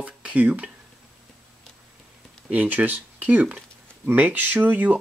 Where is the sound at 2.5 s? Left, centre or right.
Right.